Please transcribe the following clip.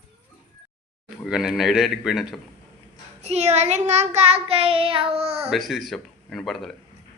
ఇక నేను ఏడేటికి పోయినా చెప్పు. శివలింగం కాకయ్యావు. బెస్ట్ తీసి చెప్పు, నేను పడతలే.